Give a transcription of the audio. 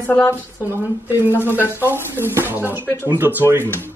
Salat zu machen. Den lassen wir gleich drauf. Den dann später. Unter Zeugen.